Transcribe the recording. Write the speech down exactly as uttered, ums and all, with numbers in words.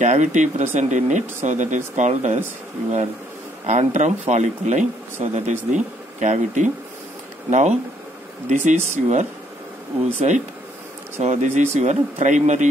Cavity present in it, so that is called as your antrum folliculi. So that is the cavity. Now this is your oocyte. So this is your primary.